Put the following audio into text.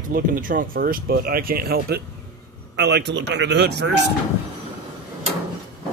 To look in the trunk first, but I can't help it. I like to look under the hood first.